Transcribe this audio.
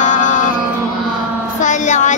Salli.